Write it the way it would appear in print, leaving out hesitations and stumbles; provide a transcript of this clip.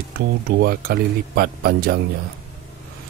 Itu dua kali lipat panjangnya.